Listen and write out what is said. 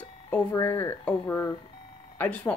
over, I just want